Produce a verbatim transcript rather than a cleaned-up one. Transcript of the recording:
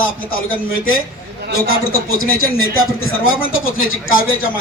आपल्या तालुक्यात मिळते, लोकांपर्यंत पोहोचण्याची, नेत्यापर्यंत, सर्वांपर्यंत पोहोचण्याची काव्याच्या.